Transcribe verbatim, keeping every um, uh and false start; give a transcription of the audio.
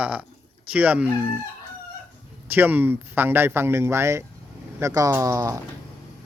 เชื่อม เชื่อมฝั่งใดฝั่งหนึ่งไว้ แล้วก็